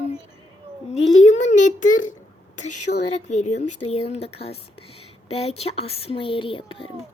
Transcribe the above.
Nylium'u Nether taşı olarak veriyormuş da yanımda kalsın. Belki asma yeri yaparım.